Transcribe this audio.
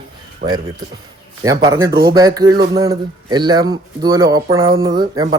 Wire വിത്ത്. ഞാൻ പറഞ്ഞ ഡ്രോബാക്കുകളിൽ ഒന്നാണിത്. എല്ലാം ഇതുപോലെ ഓപ്പൺ ആവുന്നത് ഞാൻ.